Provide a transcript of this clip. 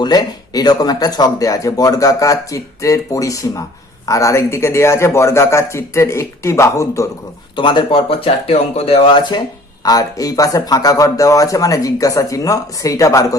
বলে এইরকম একটা ছক দেওয়া আছে, বর্গাকার চিত্রের পরিসীমা, আর আরেকদিকে দেওয়া আছে বর্গাকার চিত্রের একটি বাহুর দৈর্ঘ্য। তোমাদের পরপর চারটে অঙ্ক দেওয়া আছে, আর এই পাশে ফাঁকা ঘর দেওয়া আছে মানে জিজ্ঞাসা চিহ্ন, সেইটা বার।